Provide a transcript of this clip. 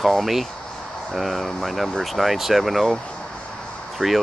Call me. My number is 970-307.